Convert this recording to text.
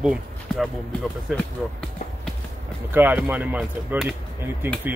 Boom, yeah, boom, big up yuhself, bro. As mi call di man, di man seh, "Brody, anything fi